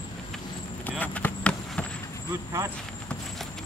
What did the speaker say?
Yeah. Good cut.